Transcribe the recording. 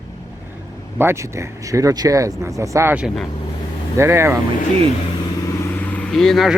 Бачите, широчезна, засаджена деревами, тінь. І, на